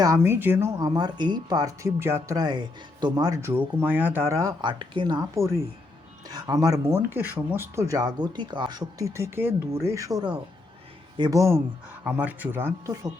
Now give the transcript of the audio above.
আমি যেন আমার এই পার্থিব যাত্রায় তোমার যোগমায়া দ্বারা আটকে না পড়ি। আমার মনকে সমস্ত জাগতিক আসক্তি থেকে দূরে সরাও এবং আমার চূড়ান্ত লক্ষ্য।